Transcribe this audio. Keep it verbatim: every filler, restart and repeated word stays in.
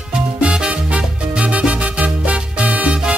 (no speech)